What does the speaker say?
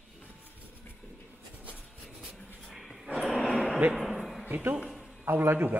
Dek, itu aula juga?